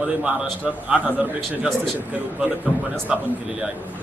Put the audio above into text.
महाराष्ट्रात 8,000पेक्षा जास्त शेतकरी उत्पादक कंपन्या स्थापन केलेल्या आहेत.